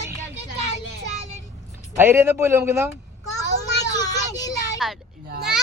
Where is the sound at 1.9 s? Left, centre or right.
Centre.